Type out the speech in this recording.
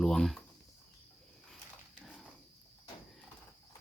หลวง